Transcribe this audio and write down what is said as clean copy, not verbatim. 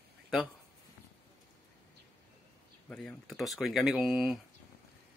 Ito. Barya, tutos coin kami kung.